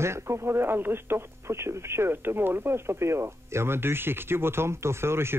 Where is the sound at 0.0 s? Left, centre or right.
Right.